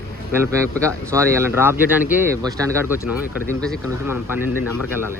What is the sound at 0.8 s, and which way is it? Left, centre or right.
Speech, centre.